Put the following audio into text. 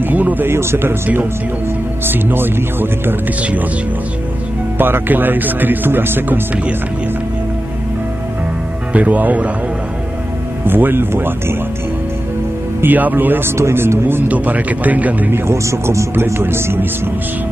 Ninguno de ellos se perdió, sino el hijo de perdición, para que la escritura se cumpliera. Pero ahora vuelvo a ti, y hablo esto en el mundo para que tengan mi gozo completo en sí mismos.